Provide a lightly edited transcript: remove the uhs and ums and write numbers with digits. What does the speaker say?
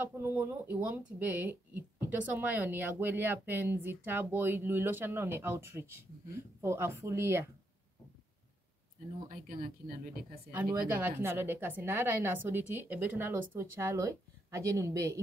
Ikapun ŋun iwomit be itosomai oni agwelia pens, itaboi, lu ilosiana oni outreach for a full year. Anu aigaŋakin alu edekasi. Anu aigaŋakin alu edekasi. Naarai nasodit ebeit oni alosit ocaloi, ajenun be.